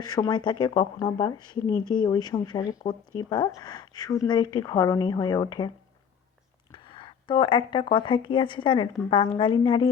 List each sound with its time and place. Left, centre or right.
0.0 s a woman's voice: centre